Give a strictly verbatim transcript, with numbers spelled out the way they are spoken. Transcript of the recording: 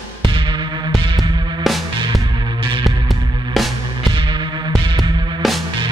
(no speech)